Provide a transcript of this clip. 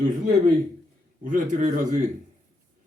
Дождливий, вже три рази.